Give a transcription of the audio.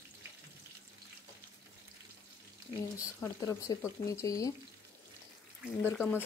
हर तरफ से पकनी चाहिए। अंदर का मसाला।